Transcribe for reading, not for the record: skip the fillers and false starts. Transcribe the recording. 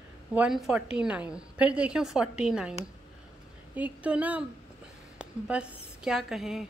149। फिर देखें 49। एक तो ना बस क्या कहें।